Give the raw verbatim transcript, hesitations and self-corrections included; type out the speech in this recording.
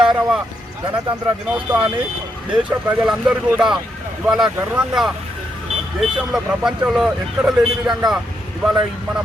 ఆరవ గణతంత్ర దినోత్సవాన్ని దేశ ప్రజలందరూ కూడా ఇవాళ గర్వంగా దేశంలో, ప్రపంచంలో ఎక్కడ లేని విధంగా ఇవాళ మన.